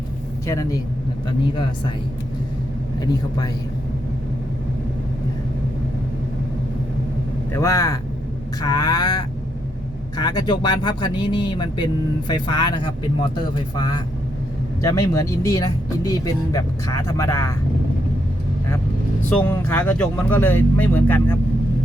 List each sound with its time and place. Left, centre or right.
0.4 s speech: centre
7.5 s speech: centre
19.5 s speech: centre